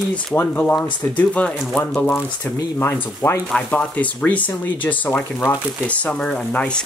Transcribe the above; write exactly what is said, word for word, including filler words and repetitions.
One belongs to Duva and one belongs to me. Mine's white. I bought this recently just so I can rock it this summer. A nice